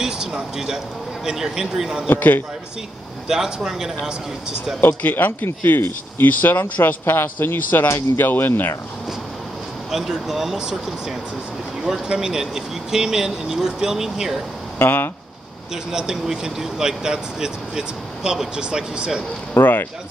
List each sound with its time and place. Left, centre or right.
0.0 s a sound: centre
1.2 s speech: centre
2.0 s speech: left
3.3 s speech: centre
4.7 s speech: left
9.8 s speech: centre
14.8 s speech: left
15.7 s speech: centre
19.5 s speech: left